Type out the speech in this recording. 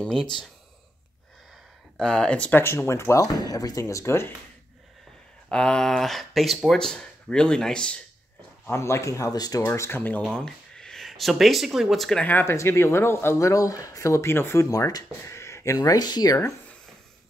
Meats. Inspection went well. Everything is good. Baseboards, really nice. I'm liking how this door is coming along. So basically what's going to happen is going to be a little Filipino food mart. And right here,